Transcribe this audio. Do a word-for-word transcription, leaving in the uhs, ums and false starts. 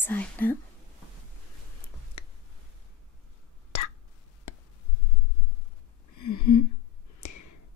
Side now. Tap. Mm-hmm.